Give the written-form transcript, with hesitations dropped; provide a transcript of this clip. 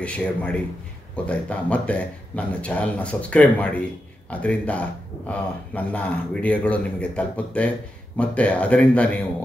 Share ಮಾಡಿ, ಗೊತ್ತಾಯ್ತಾ? ಮತ್ತು ನನ್ನ ಚಾನಲ್ನ ಸಬ್ಸ್ಕ್ರೈಬ್ ಮಾಡಿ. ಅದರಿಂದ ನನ್ನ ವಿಡಿಯೋಗಳು ನಿಮಗೆ ತಲುಪುತ್ತೆ. ಮತ್ತು ಅದರಿಂದ ನೀವು.